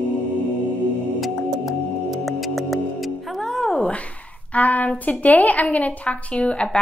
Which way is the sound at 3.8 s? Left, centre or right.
Left.